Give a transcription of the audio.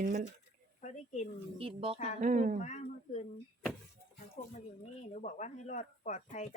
มัน เขาได้กิน อิฐบล็อก คางคกมากเมื่อคืนคางคกมาอยู่นี่หนูบอกว่าให้รอดปลอดภัย